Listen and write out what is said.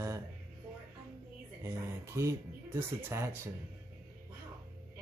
And keep disattaching.